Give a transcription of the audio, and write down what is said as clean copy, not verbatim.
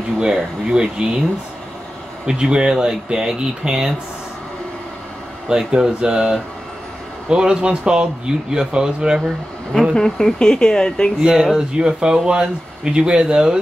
You wear? Would you wear jeans? Would you wear like baggy pants? Like those, what were those ones called? UFOs, whatever? Yeah, I think so. Yeah, those UFO ones. Would you wear those?